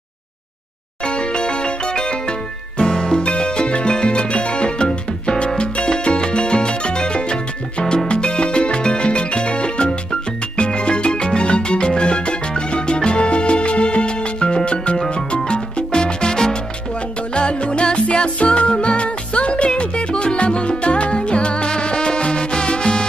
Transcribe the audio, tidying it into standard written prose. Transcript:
Cuando la luna se asoma sonriente por la montaña.